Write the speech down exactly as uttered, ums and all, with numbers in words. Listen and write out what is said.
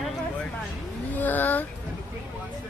Yeah.